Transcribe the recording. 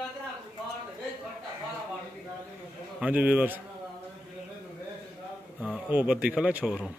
ہاں جی ویورز، ہاں، او ٻدھی کھلا چھوہر ہݨ۔